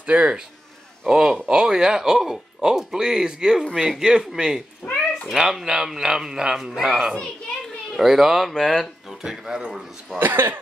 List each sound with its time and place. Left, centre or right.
0.0 s speech: right
1.0 s speech: centre
9.2 s speech: centre
10.1 s speech: right